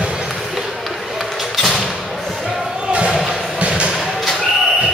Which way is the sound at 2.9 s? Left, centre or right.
Right.